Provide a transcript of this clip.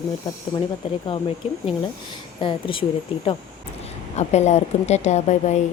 ഒരു 10 മണി 10:30 ആകുമ്പോഴേക്കും ഞങ്ങൾ തൃശ്ശൂരെത്തി കേട്ടോ. അപ്പോൾ എല്ലാവർക്കും ടാറ്റാ, ബൈ ബൈ.